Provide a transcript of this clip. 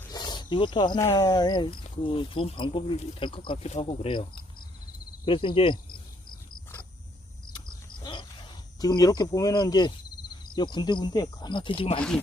이것도 하나의 그 좋은 방법이 될 것 같기도 하고 그래요. 그래서 이제 지금 이렇게 보면은 이제 군데군데 까맣게 지금 앉아.